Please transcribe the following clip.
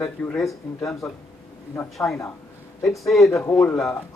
That you raised in terms of China. Let's say the whole